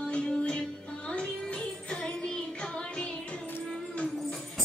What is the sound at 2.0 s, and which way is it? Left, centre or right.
Music, centre.